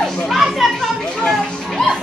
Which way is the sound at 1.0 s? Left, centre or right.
Centre.